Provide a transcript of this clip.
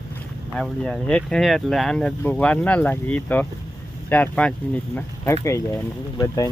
આવડી હેઠે એટલે આને બહુ વાર ના લાગે, એ તો 4-5 મિનિટમાં ઢકાઈ જાય. અને બધા.